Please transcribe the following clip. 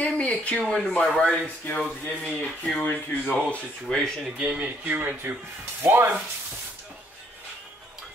Gave me a cue into my writing skills. It gave me a cue into the whole situation. It gave me a cue into, one,